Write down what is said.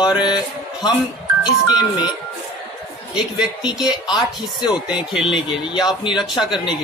और हम इस गेम में एक व्यक्ति के 8 हिस्से होते हैं खेलने के लिए या अपनी रक्षा करने के।